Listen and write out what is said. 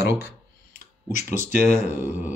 Rok už prostě.